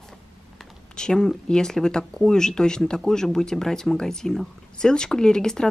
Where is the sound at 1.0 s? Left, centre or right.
Centre.